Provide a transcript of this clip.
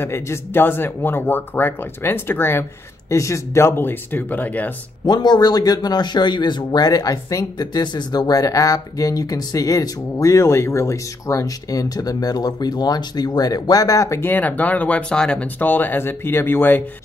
It just doesn't want to work correctly. So Instagram is just doubly stupid, I guess. One more really good one I'll show you is Reddit. I think that this is the Reddit app. Again, you can see it's really, really scrunched into the middle. If we launch the Reddit web app, again, I've gone to the website, I've installed it as a PWA.